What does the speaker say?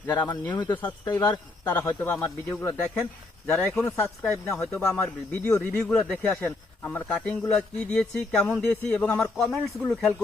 যারা আমার নিয়মিত সাবস্ক্রাইবার তারা হয়তোবা আমার ভিডিওগুলো দেখেন, যারা এখনও সাবস্ক্রাইব না হয়তোবা আমার ভিডিও রিভিউগুলো দেখে আসেন, আমার কাটিংগুলো কি দিয়েছি, কেমন দিয়েছি এবং আমার কমেন্টসগুলো খেয়াল।